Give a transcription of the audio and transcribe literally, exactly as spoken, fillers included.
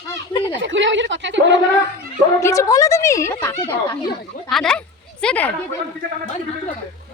কিছু বলো তুমি। হ্যাঁ, দেখ সে দেখ।